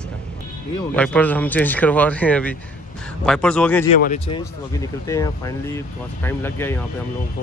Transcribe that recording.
Wipers हम change करवा रहे हैं अभी। वाइपर्स हो गए जी हमारे चेंज, तो अभी निकलते हैं फाइनली। थोड़ा सा टाइम लग गया यहाँ पे हम लोगों को।